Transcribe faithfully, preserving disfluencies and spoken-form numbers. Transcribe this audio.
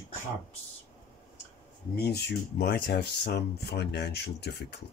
Clubs means you might have some financial difficulty.